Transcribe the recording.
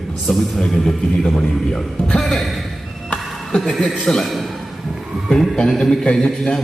സംവിധായകന്റെ കിരീടമണിയുകയാണ്. ഇപ്പോഴും പാൻഡമിക് കഴിഞ്ഞിട്ടില്ല.